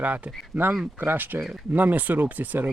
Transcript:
Нам краще на м'ясорубці це робити.